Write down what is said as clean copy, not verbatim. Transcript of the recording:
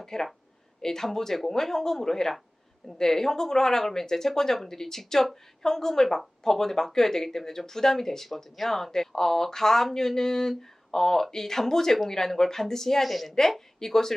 해라. 이 담보 제공을 현금으로 해라. 근데 현금으로 하라 그러면 이제 채권자분들이 직접 현금을 막 법원에 맡겨야 되기 때문에 좀 부담이 되시거든요. 근데 가압류는 이 담보 제공이라는 걸 반드시 해야 되는데 이것을